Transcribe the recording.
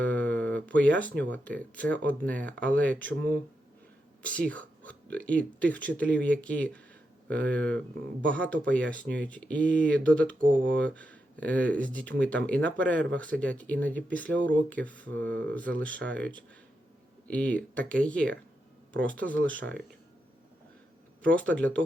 Пояснювати — це одне, але чому всіх і тих вчителів, які багато пояснюють, і додатково з дітьми там і на перервах сидять, іноді після уроків залишають. І таке є. Просто залишають. Просто для того,